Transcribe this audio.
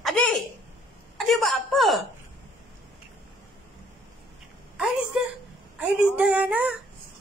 Adik! Adik buat apa? Iris Diana.